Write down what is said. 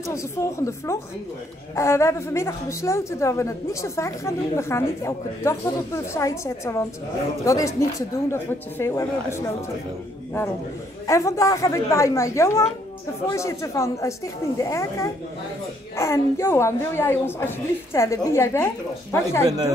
Onze volgende vlog. We hebben vanmiddag besloten dat we het niet zo vaak gaan doen. We gaan niet elke dag wat op de site zetten, want dat is niet te doen. Dat wordt te veel, hebben we besloten. Daarom. En vandaag heb ik bij me Johan, de voorzitter van Stichting De Erker. En Johan, wil jij ons alsjeblieft vertellen wie jij bent? Wat jij doet?